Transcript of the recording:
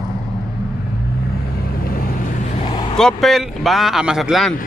Coppel va a Mazatlán.